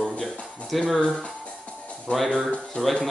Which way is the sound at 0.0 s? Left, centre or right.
Centre.